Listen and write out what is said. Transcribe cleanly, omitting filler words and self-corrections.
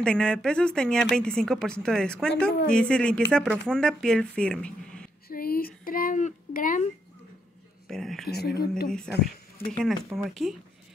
39 pesos, tenía 25% de descuento. Y dice limpieza profunda, piel firme. Su Instagram. Espera, déjame ver dónde dice. A ver, déjenlas pongo aquí.